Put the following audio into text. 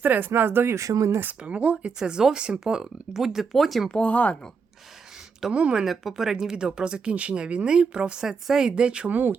Стрес нас довів, що ми не спимо, і це зовсім буде потім погано. Тому в мене попереднє відео про закінчення війни, про все це йде чому.